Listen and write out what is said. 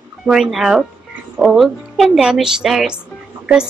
Worn out, old, and damaged tires cause